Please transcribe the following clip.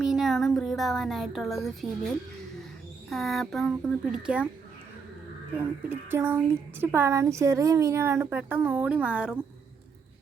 മീനാണ് ബ്രീഡാവാനായിട്ടുള്ളത്, ഫീമെയിൽ. അപ്പോൾ നമുക്കൊന്ന് പിടിക്കാം. പിടിക്കണമെങ്കിൽ ഇച്ചിരി പാടാണ്. ചെറിയ മീനുകളാണ്, പെട്ടെന്ന് ഓടി മാറും.